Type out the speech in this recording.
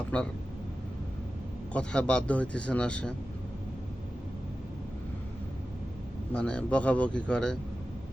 আপনার কথায় বাধ্য হইতেছে না, সে মানে বকাবকি করে।